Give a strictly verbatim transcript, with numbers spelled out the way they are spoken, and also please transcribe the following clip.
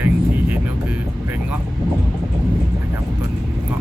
ลงที่เห็นก็คือแปลงเงาะ นะครับต้นเงาะ